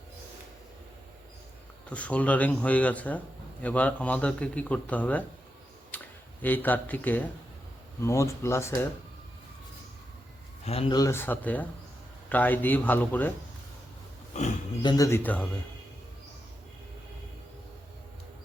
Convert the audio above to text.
তো সোল্ডারিং হয়ে গেছে। এবার আমাদেরকে কি করতে হবে, এই তারটিকে নোজ প্লাসের হ্যান্ডেলের সাথে টাই দিয়ে ভালো করে বেঁধে দিতে হবে।